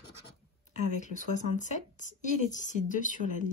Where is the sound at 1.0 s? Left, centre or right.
Centre.